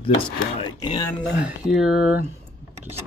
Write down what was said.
This guy in here. Just